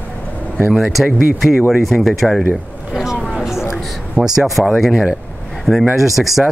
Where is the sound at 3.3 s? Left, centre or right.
Centre.